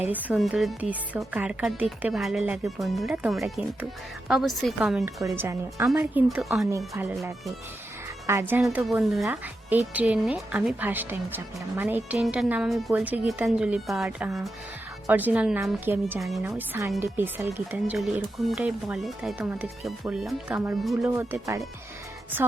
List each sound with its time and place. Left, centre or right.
0.0 s a woman's voice: centre
8.3 s a woman's voice: centre